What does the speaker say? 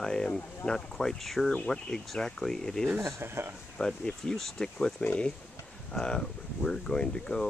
I am not quite sure what exactly it is, but if you stick with me, we're going to go.